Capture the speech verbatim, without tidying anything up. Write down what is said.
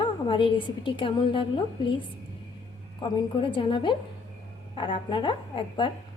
আমার এই রেসিপিটি কেমন লাগলো প্লিজ কমেন্ট করে জানাবেন। আর আপনারা একবার।